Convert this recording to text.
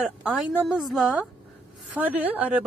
Aynamızla farı araba.